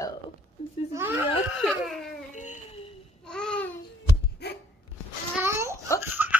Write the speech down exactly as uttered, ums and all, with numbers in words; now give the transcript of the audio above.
This is his reaction. Oh.